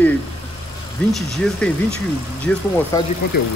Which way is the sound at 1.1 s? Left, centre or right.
Centre.